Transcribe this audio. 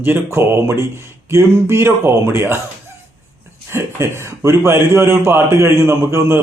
Comedy, ഗംഭീര കോമഡിയാ. ഒരു പരിധി വരെ ഒരു പാട്ട് കഴിഞ്ഞ് നമുക്കൊന്ന്.